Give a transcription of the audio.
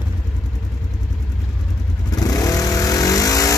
(no speech)